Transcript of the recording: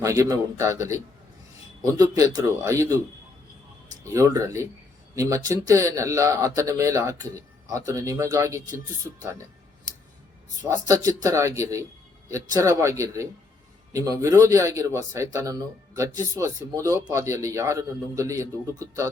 ಮಹಿಮೆ ಉಂಟಾಗಲಿ. 1 ಪೇತ್ರ 5:7ರಲ್ಲಿ, ನಿಮ್ಮ ಚಿಂತೆಯನ್ನೆಲ್ಲ ಆತನ ಮೇಲೆ ಹಾಕಿರಿ, ಆತನು ನಿಮಗಾಗಿ ಚಿಂತಿಸುತ್ತಾನೆ. ಸ್ವಸ್ಥಚಿತ್ತರಾಗಿರಿ, ಎಚ್ಚರವಾಗಿರ್ರಿ. ನಿಮ್ಮ ವಿರೋಧಿಯಾಗಿರುವ ಸೈತಾನನು ಗರ್ಜಿಸುವ ಸಿಂಹದೋಪಾದಿಯಲ್ಲಿ ಯಾರನ್ನು ನುಂಗಲಿ ಎಂದು ಹುಡುಕುತ್ತಾ.